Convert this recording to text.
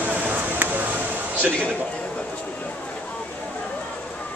Sitting in the